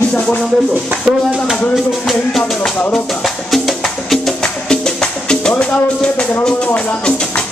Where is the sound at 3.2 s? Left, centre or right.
Centre.